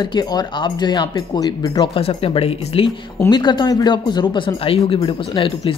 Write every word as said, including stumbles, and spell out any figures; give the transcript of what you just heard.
करके और आप जो है यहाँ पे कोई विड्रॉ कर सकते हैं बड़े ही इजीली। उम्मीद करता हूँ ये वीडियो आपको जरूर पसंद आई होगी। वीडियो पसंद आए तो प्लीज़।